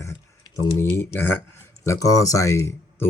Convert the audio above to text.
ตรงนี้นะฮะแล้วก็ใส่